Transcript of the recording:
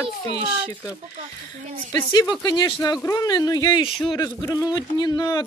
Подписчиков. Спасибо, конечно, огромное, но я еще раз говорю, ну вот не надо.